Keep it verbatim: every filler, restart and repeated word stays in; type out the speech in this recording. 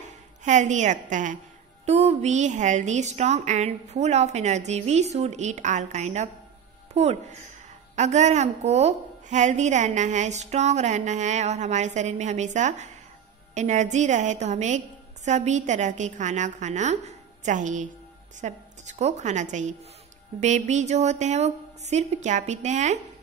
Healthy रखता है। To be healthy, strong and full of energy, we should eat all kind of food. अगर हमको healthy रहना है, स्ट्रांग रहना है और हमारे शरीर में हमेशा एनर्जी रहे तो हमें सभी तरह के खाना खाना चाहिए, सबको खाना चाहिए। बेबी जो होते हैं वो सिर्फ क्या पीते हैं?